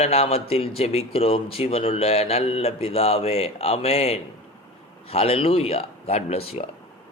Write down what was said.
நாமத்தில் ஜெபிக்கிறோம் ஜீவனுள்ள நல்ல பிதாவே, ஆமென். ஹல்லேலூயா. God bless you all.